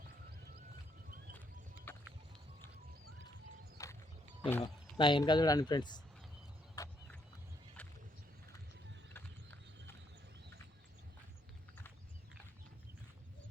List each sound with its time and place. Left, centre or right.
1.9 s a sound: centre
3.8 s clip-clop: centre
4.4 s speech: centre
4.9 s speech: centre